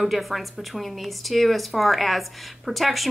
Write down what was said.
No difference between these two as far as protection.